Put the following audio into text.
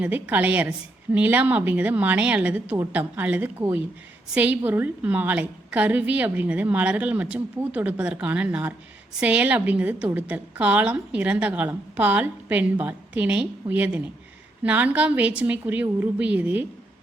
கலையரசி. நிலம் அப்படிங்கிறது மனை அல்லது தோட்டம் அல்லது கோயில். செய்பொருள் மாலை. கருவி அப்படிங்கிறது மலர்கள் மற்றும் பூ தொடுப்பதற்கான நார். செயல் அப்படிங்கிறது தொடுத்தல். காலம் இறந்த காலம். பால் பெண்பால். திணை உயர்திணை. நான்காம் வேற்றுமைக்குரிய உருபு எது?